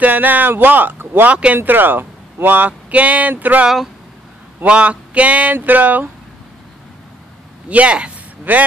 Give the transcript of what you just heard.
Da, da, walk. Walk and throw. Walk and throw. Walk and throw. Yes. Very.